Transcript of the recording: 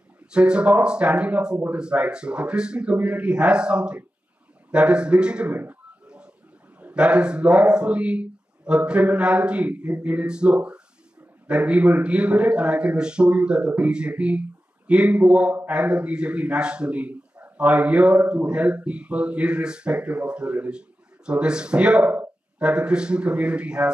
So it's about standing up for what is right. So if the Christian community has something that is legitimate, that is lawfully a criminality in its look, then we will deal with it. And I can assure you that the BJP in Goa and the BJP nationally are here to help people irrespective of their religion. So this fear that the Christian community has.